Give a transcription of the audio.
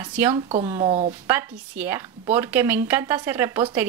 Como pâtissière, porque me encanta hacer repostería.